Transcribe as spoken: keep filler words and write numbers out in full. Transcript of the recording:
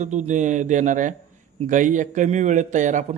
दूध दे- देणाऱ्या गाई या कमी वेळेत तयार आपण.